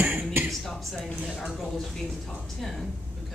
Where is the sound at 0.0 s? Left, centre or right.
Right.